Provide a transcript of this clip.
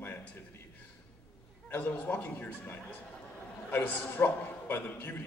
My activity. As I was walking here tonight, I was struck by the beauty.